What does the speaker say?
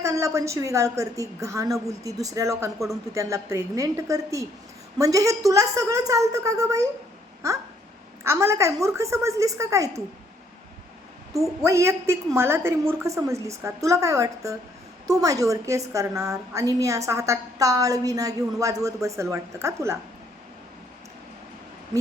लोकांना पण शिवीगाळ करती, घाणं बोलती, दुसऱ्या लोकांकडून तू त्यांना प्रेग्नेंट करती. म्हणजे हे तुला सगळं चालतं का ग बाई? हां, आम्हाला काय मूर्ख समजलीस का काय तू? तू वैयक्तिक मला तरी मूर्ख समजलीस का? तुला काय वाटतं, तू माझ्यावर केस करणार आणि मी असा हातात टाळ विना घेऊन वाजवत बसल वाटतं का तुला? मी?